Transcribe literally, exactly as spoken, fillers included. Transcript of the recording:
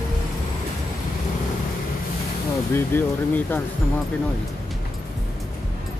Oh, B D O remittance ng mga Pinoy.